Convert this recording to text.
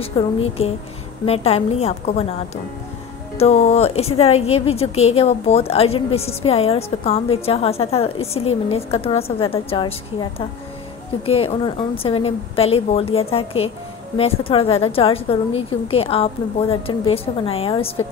करूँगी कि मैं टाइमली आपको बना दूँ। तो इसी तरह ये भी जो केक है वो बहुत अर्जेंट बेसिस पे आया और इस पर काम भी अच्छा खासा था, इसीलिए मैंने इसका थोड़ा सा ज़्यादा चार्ज किया था, क्योंकि उनसे मैंने पहले ही बोल दिया था कि मैं इसका थोड़ा ज़्यादा चार्ज करूँगी क्योंकि आपने बहुत अर्जेंट बेस पे बनाया है और इस पर।